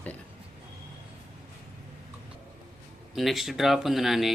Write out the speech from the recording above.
Next drop ఉంది నాని.